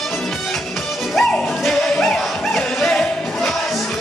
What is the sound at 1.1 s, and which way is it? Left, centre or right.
Music, centre.